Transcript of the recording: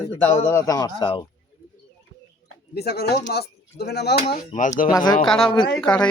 দাও দাদা আমার চাও। নিচা করো মাছ দোকানে নামাও মাছ। মাছ। মাছের কাটা কাটা।